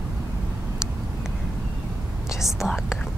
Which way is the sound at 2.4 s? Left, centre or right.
Centre.